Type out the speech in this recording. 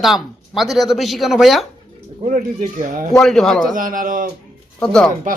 দাম মাদির এত বেশি কেন ভাইয়া? কোয়ালিটি দেখে। কোয়ালিটি ভালো। আচ্ছা, যান আরো। কত?